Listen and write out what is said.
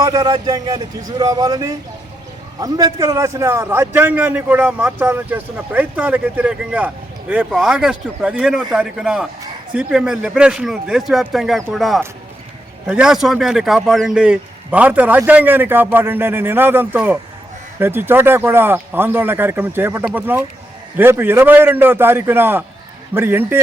రాజ్యాంగాన్ని తీసుకురావాలని, అంబేద్కర్ రాసిన రాజ్యాంగాన్ని కూడా మార్చాలని చేస్తున్న ప్రయత్నాలకు వ్యతిరేకంగా రేపు ఆగస్టు 15వ తారీఖున సిపిఎంఎల్ లిబరేషన్ దేశవ్యాప్తంగా కూడా ప్రజాస్వామ్యాన్ని కాపాడండి, భారత రాజ్యాంగాన్ని కాపాడండి అనే నినాదంతో ప్రతి చోట కూడా ఆందోళన కార్యక్రమం చేపట్టబోతున్నాం. రేపు 22వ తారీఖున మరి ఎన్టీ.